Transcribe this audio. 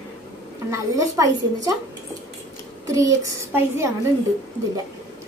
നല്ല സ്പൈസി എന്ന് വെച്ചാൽ 3x spicy ആണ് ഉണ്ട് ഇതിന്റെ.